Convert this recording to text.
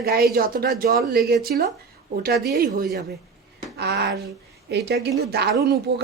গায়ে যতটা জল লেগেছিল ওটা দিয়েই হয়ে যাবে। আর এইটা কিন্তু দারুণ উপকার।